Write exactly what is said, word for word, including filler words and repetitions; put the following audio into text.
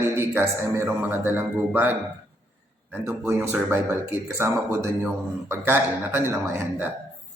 Lilikas ay merong mga dalang go bag. Nandun po yung survival kit. Kasama po doon yung pagkain na kanilang maihanda.